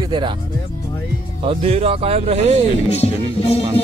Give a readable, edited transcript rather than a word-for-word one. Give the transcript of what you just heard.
तेरा अरे भाई अंधेरा कायम रहे।